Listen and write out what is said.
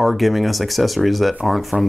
Are giving us accessories that aren't from